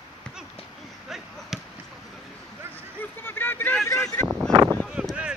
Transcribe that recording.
Goed, kom maar, eruit, eruit, eruit.